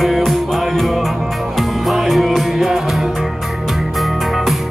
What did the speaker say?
Мое, мое я.